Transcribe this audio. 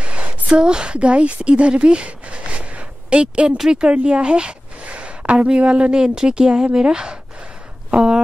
So guys इधर भी एक एंट्री कर लिया है, आर्मी वालों ने एंट्री किया है मेरा। और।